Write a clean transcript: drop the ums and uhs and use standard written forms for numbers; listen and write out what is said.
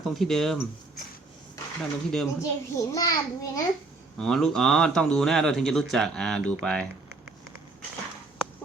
ตรงที่เดิม นั่งตรงที่เดิม มันจะเห็นหน้าด้วยนะ อ๋อลูกอ๋อต้องดูหน้าด้วยถึงจะรู้จักดูไป